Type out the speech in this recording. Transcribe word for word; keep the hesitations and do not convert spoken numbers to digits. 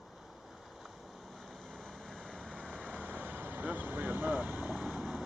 This will be enough.